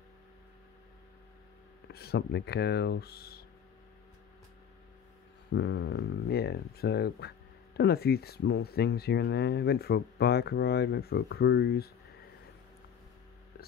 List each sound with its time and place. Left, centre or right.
1.9 s speech: left
5.5 s speech: left